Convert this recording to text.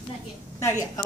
Not yet. Not yet.